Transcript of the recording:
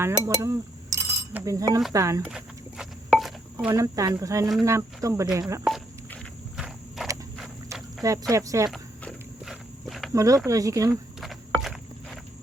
ลแล้วบ่ต้อง เป็นใช้น้ำตาล เพราะว่าน้ำตาลก็ใช้น้ำต้มปลาแดกแล้ว แซ่บแซ่บแซ่บ มาเลือกเลยสิกิน